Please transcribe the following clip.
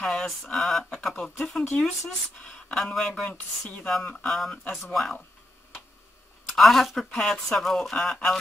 Has a couple of different uses, and we're going to see them as well. I have prepared several